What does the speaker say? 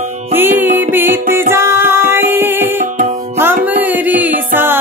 ही बीत जाए हमरी।